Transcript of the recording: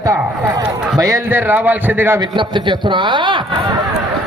బయలుదేరి రావాల్సిందిగా విజ్ఞప్తి చేస్తున్నా.